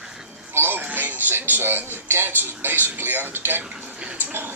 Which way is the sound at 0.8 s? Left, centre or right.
Right.